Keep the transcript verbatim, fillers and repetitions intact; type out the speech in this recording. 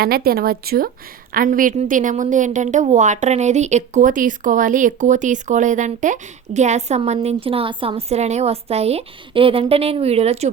తినవచ్చు. అండ్ వీటిని తినే ముందు ఏంటంటే వాటర్ అనేది ఎక్కువ తీసుకోవాలి. ఎక్కువ తీసుకోలేదంటే గ్యాస్ సంబంధించిన సమస్యలు అనేవి వస్తాయి. లేదంటే నేను వీడియోలో చూ.